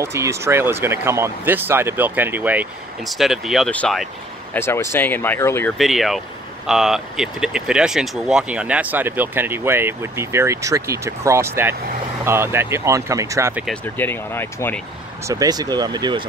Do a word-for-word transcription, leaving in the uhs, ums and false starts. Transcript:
Multi-use trail is gonna come on this side of Bill Kennedy Way instead of the other side. As I was saying in my earlier video, uh, if, if pedestrians were walking on that side of Bill Kennedy Way, it would be very tricky to cross that, uh, that oncoming traffic as they're getting on I twenty. So basically what I'm gonna do is